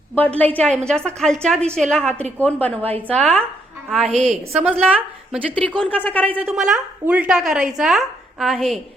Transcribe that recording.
बदलायची आहे. म्हणजे असा खालच्या दिशेला हा त्रिकोण बनवायचा आहे. समजला? म्हणजे त्रिकोण कसा करायचा तुम्हाला? उलटा करायचा आहे.